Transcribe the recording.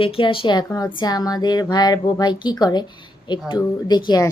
দেখে আসি এখন হচ্ছে আমাদের ভাইয়ের বউ ভাই কি করে, একটু দেখে আসি।